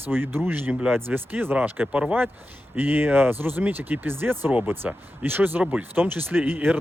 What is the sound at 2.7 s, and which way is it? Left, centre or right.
Speech, right.